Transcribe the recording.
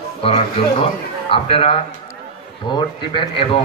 করার জন্য আপনারা ভোট দিবেন এবং।